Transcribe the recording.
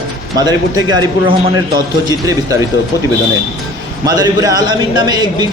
মাদারীপুর থেকে আরিফুর রহমানের তথ্যচিত্রে বিস্তারিত প্রতিবেদনে। মাদারীপুরে আল আমিন নামে এক।